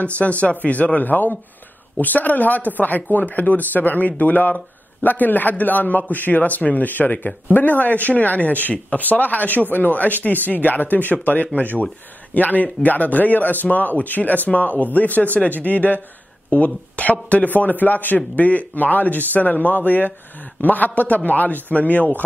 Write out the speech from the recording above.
Sensor في زر ال home، وسعر الهاتف راح يكون بحدود ال 700 دولار، لكن لحد الآن ماكو شيء رسمي من الشركة. بالنهاية شنو يعني هالشيء؟ بصراحة أشوف انه HTC قاعدة تمشي بطريق مجهول، يعني قاعدة تغير أسماء وتشيل أسماء وتضيف سلسلة جديدة وتحط تليفون flagship بمعالج السنة الماضية، ما حطتها بمعالج.